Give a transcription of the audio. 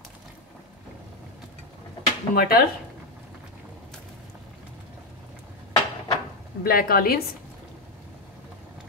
मटर, black olives.